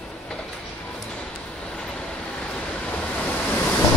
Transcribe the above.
(no speech)